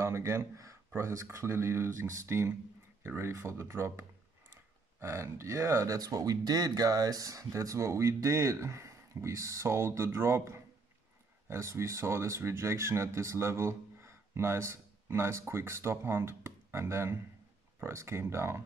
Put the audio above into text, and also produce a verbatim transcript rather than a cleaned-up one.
Down again. Price is clearly losing steam. Get ready for the drop. And yeah, that's what we did, guys. That's what we did. We sold the drop as we saw this rejection at this level. Nice, nice quick stop hunt, and then price came down.